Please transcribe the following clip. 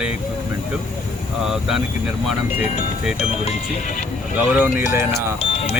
Equipment దానికి నిర్మాణం చేయటం గురించి గౌరవనీయులైన.